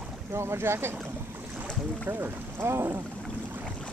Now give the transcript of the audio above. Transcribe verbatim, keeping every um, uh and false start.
You want my jacket? Oh, your car. Oh.